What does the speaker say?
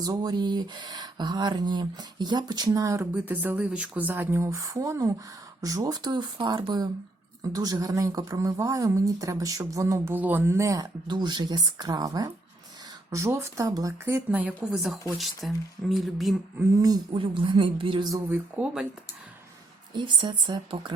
Зорі, гарні. Я починаю робити заливочку заднього фону жовтою фарбою. Дуже гарненько промиваю. Мені треба, щоб воно було не дуже яскраве. Жовта, блакитна, яку ви захочете. Мій улюблений бірюзовий кобальт. І все це покриваю.